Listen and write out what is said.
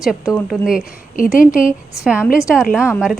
చెప్తూ ఉంటుంది. ఇదేంటి ఫ్యామిలీ స్టార్లా మరిది.